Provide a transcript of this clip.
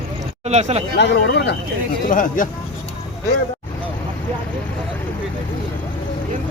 चला चला. लागलं बरोबर का? चला, हा, या.